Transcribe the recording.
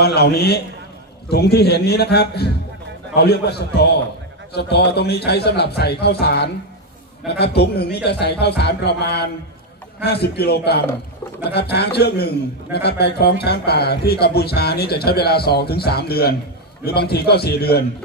เหล่านี้ ถุงที่เห็นนี้นะครับ เขาเรียกว่าสตอสตอตรงนี้ใช้สำหรับใส่ข้าวสาร นะครับถุงหนึ่งนี้จะใส่ข้าวสารประมาณ 50 กิโลกรัมนะครับช้างเชือกหนึ่งนะครับไปคล้องช้างป่าที่กัมพูชานี้จะใช้เวลา 2 ถึง 3 เดือน หรือบางทีก็ 4 เดือน